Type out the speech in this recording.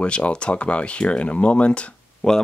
which I'll talk about here in a moment. Well,